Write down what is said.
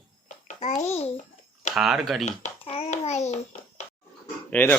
গাড়ি। থার গাড়ি। থার গাড়ি। এই দেখো।